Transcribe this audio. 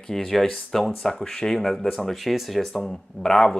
Que já estão de saco cheio, né, dessa notícia, já estão bravos.